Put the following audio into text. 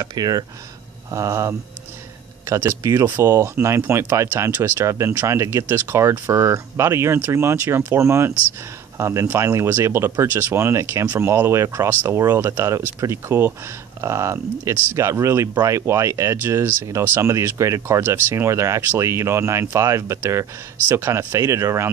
Here. Got this beautiful 9.5 Timetwister. I've been trying to get this card for about a year and 3 months, year and 4 months. Then finally was able to purchase one, and it came from all the way across the world. I thought it was pretty cool. It's got really bright white edges. You know, some of these graded cards I've seen where they're actually, you know, a 9.5, but they're still kind of faded around.